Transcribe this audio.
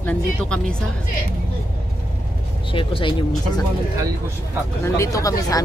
Nandito kami sa, share ko sa inyo mga sasakyan. Nandito kami sa